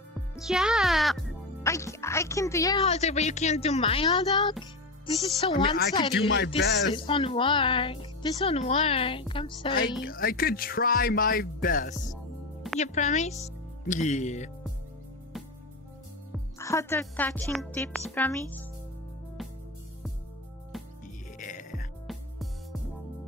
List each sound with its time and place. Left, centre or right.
0.4 s speech: centre
6.9 s speech: centre
10.0 s speech: left
16.3 s a woman's voice: centre
21.4 s music: left
22.0 s music: centre